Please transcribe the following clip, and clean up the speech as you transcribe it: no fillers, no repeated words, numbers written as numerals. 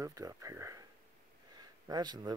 Lived up here. Imagine living.